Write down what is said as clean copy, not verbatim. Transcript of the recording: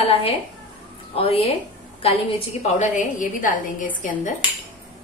है और ये काली मिर्ची की पाउडर है, ये भी डाल देंगे इसके अंदर।